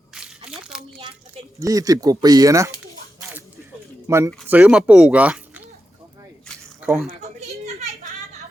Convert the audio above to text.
อันเนี้ยตัวเมียมันเป็น 20กว่าปีอะนะ มันซื้อมาปลูกเหรอเขา เขาทิ้งก็ให้มาก็เอา